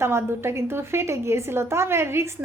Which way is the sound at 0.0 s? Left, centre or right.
Right.